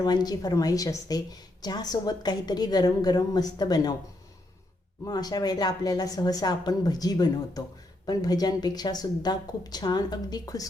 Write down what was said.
सर्वांची फरमाईश असते, चहासोबत काहीतरी गरम गरम मस्त बनव. मग अशा वेळेला आपल्याला सहसा आपण भजी बनवतो, पण भज्यांपेक्षा सुद्धा खूप छान अगदी.